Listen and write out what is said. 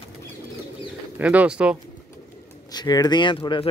दोस्तों छेड़ दिए हैं थोड़े से।